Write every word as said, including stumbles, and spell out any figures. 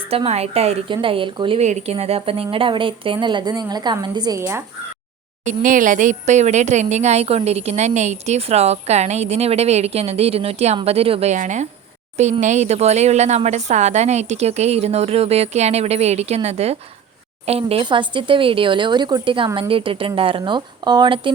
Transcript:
വ്യത്യസ്തമായിട്ടായിരിക്കും തയ്യൽ കൂലി മേടിക്കുന്നത്. അപ്പോൾ നിങ്ങളുടെ അവിടെ എത്രയെന്നുള്ളത് നിങ്ങൾ കമൻറ്റ് ചെയ്യുക. പിന്നെയുള്ളത് ഇപ്പോൾ ഇവിടെ ട്രെൻഡിങ് ആയിക്കൊണ്ടിരിക്കുന്ന നൈറ്റി ഫ്രോക്കാണ്. ഇതിനിവിടെ മേടിക്കുന്നത് ഇരുന്നൂറ്റി അമ്പത് രൂപയാണ്. പിന്നെ ഇതുപോലെയുള്ള നമ്മുടെ സാധാ നൈറ്റിക്കൊക്കെ ഇരുന്നൂറ് രൂപയൊക്കെയാണ് ഇവിടെ മേടിക്കുന്നത്. എന്റെ ഫസ്റ്റത്തെ വീഡിയോയിൽ ഒരു കുട്ടി കമൻറ്റ് ഇട്ടിട്ടുണ്ടായിരുന്നു, ഓണത്തിന്.